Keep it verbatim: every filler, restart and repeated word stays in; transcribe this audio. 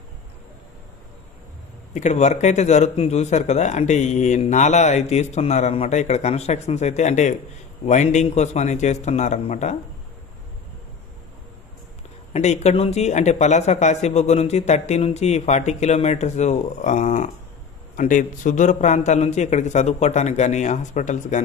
ఇక్కడ వర్క్ అయితే జరుగుతుంది చూసారు కదా. అంటే ఈ నాలా అవి తీస్తున్నారనమాట. ఇక్కడ కన్స్ట్రక్షన్స్ అయితే అంటే వైండింగ్ కోసం అని చేస్తున్నారనమాట. అంటే ఇక్కడ నుంచి అంటే పలాస కాశీబుగ్గ నుంచి థర్టీ నుంచి ఫార్టీ కిలోమీటర్స్ అంటే సుదూర ప్రాంతాల నుంచి ఇక్కడికి చదువుకోవటానికి కానీ హాస్పిటల్స్ కానీ.